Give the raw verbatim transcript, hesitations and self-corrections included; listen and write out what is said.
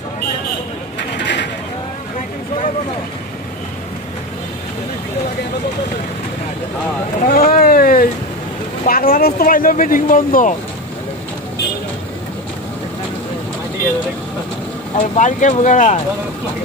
পাগলা রাস্তা পাইলো, মিটিং বন্ধ। আর বাড়িকে বোঝা।